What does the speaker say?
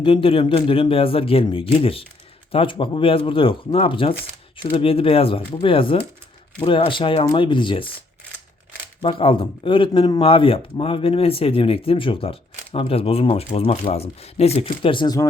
Döndürüyorum döndürüyorum, beyazlar gelmiyor. Gelir. Daha çok bak, bu beyaz burada yok. Ne yapacağız? Şurada bir yerde beyaz var. Bu beyazı buraya aşağıya almayı bileceğiz. Bak aldım. Öğretmenim mavi yap. Mavi benim en sevdiğim renk değil mi çocuklar? Ama biraz bozulmamış. Bozmak lazım. Neyse, küp dersini sonra.